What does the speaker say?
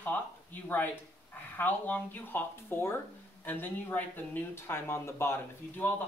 Hop, you write how long you hopped for, and then you write the new time on the bottom. If you do all the